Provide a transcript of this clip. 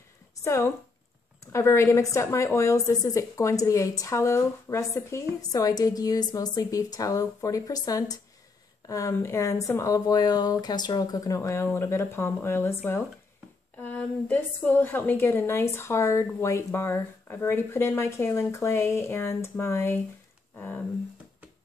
So I've already mixed up my oils. This is going to be a tallow recipe. So I did use mostly beef tallow, 40%, and some olive oil, castor oil, coconut oil, a little bit of palm oil as well. This will help me get a nice hard white bar. I've already put in my kaolin clay and my